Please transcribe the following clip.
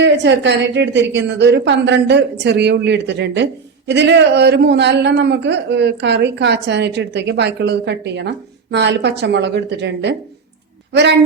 ചേർക്കാനായിട്ട് എടുത്തിരിക്കുന്നത് ഒരു 12 ചെറിയ ഉള്ളി എടുത്തിട്ടുണ്ട്. ഇതിൽ ഒരു 3-4 നമുക്ക് കറി കാച്ചാനായിട്ട് എടുത്തേക്ക്, ബാക്കിയുള്ളത് കട്ട് ചെയ്യണം. 4 പച്ചമുളക് എടുത്തിട്ടുണ്ട്. അപ്പൊ 2